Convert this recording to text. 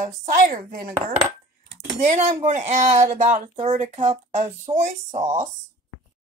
Of cider vinegar. Then I'm going to add about a third a cup of soy sauce.